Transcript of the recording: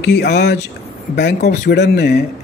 कि आज bank of Sweden ने।